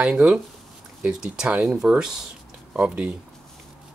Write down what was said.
Angle is the tan inverse of the